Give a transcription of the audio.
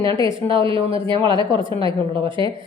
Taste ഉണ്ടാവില്ലല്ലോ എന്ന് ഞാൻ വളരെ കുറച്ച് ഉണ്ടാക്കിയുള്ളൂ. പക്ഷേ.